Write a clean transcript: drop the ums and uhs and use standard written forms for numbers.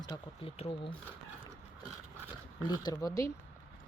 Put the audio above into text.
Так от літр води.